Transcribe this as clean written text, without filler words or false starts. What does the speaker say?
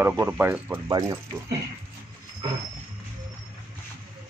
Gue udah banyak tuh.